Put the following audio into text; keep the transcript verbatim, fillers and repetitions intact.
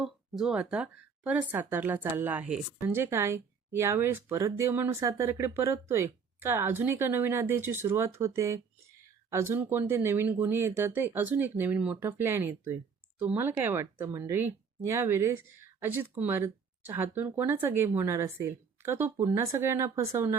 जो आता परत सातारला चालला आहे. म्हणजे काय, यावेळेस परत देवमाणूस साताऱ्याकडे परततोय का अजून एका नवीन अध्यायाची सुरुवात होते? अजून कोणते नवीन गुन्हे येतात, ते अजून एक नवीन मोठा प्लॅन येतोय? तुम्हाला काय वाटतं मंडळी, यावेळेस अजित कुमारच्या हातून कोणाचा गेम होणार असेल का तो पुन्हा सगळ्यांना फसवणार?